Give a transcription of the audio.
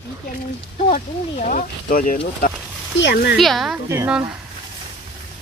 Tôi giờ lúc tập. Kia mà. Kia nó.